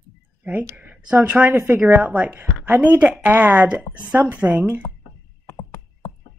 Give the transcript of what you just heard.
Okay, so I'm trying to figure out, like, I need to add something.